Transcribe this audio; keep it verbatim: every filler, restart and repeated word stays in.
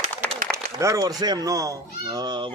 દર વર્ષે એમનો અ,